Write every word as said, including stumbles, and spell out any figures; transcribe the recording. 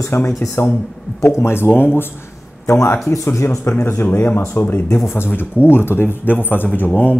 Realmente são um pouco mais longos. Então aqui surgiram os primeiros dilemas sobre devo fazer um vídeo curto, devo, devo fazer um vídeo longo.